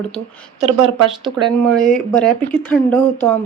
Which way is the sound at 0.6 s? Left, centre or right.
Centre.